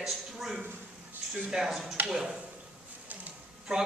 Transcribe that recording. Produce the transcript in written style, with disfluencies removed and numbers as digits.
Through 2012.